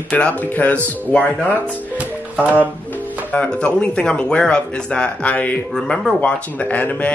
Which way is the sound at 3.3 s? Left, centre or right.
Centre.